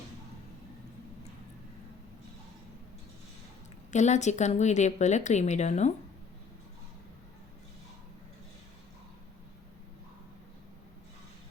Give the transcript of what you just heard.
ಎಲ್ಲ ಚಿಕನ್ಗೂ ഇതേപോലെ ക്രീം ഇടണം.